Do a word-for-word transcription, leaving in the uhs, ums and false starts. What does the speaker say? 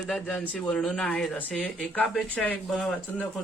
ज्यांची वर्णन आहेत असे एकापेक्षा एक बघा वाचून दाखवतो.